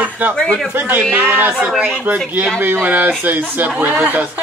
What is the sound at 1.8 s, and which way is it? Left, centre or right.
A woman's voice, right.